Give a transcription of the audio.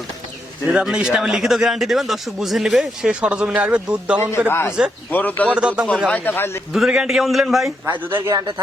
যেটা আপনি ইসলামে লিখিত গ্যারান্টি দেবেন, দর্শক বুঝে নেবে, সে সরজমিনে আসবে, দুধ দহন করে বুঝে পরে দরদাম করে। দুধের গ্যারান্টি কেমন দিলেন ভাই? ভাই দুধের গ্যারান্টি।